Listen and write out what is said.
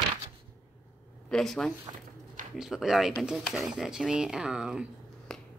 This one. This book was already printed, so they sent it to me.